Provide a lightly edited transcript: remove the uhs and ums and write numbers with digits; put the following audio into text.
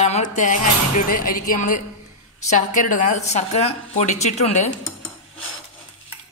നമ്മൾ തേങ്ങ അരിഞ്ഞിട്ടുണ്ട്. അതിലേക്ക് നമ്മൾ ശർക്കര ഇടുക. ശർക്കര പൊടിച്ചിട്ടുണ്ട്.